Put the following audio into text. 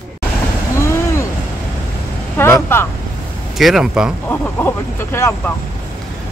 계란빵. 계란빵? 먹어봐, 진짜 계란빵.